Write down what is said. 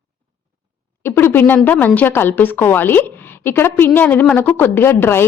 ఇప్పుడు పిండి అంతా మంచిగా కలిపేసుకోవాలి. ఇక్కడ పిండి అనేది మనకు కొద్దిగా డ్రై.